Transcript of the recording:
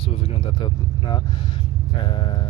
Wygląda to na.